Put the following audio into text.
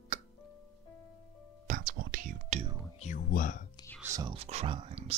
That's what you do. You work, you solve crimes.